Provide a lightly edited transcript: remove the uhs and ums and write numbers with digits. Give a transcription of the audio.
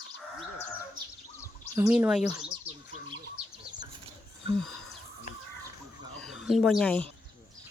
มีหน่วยอยู่ มันบ่ใหญ่